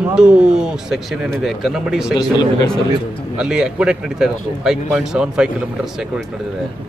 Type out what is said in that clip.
ಒಂದು ಸೆಕ್ಷನ್ ಏನಿದೆ ಕನ್ನಂಬಾಡಿ ಸೆಕ್ಷನ್, ಅಲ್ಲಿ ಅಕ್ವಿಡಕ್ಟ್ ನಡೀತಾ ಇದೆ. ಒಂದು 5.75 kilometres aqueduct ನಡೀತಿದೆ.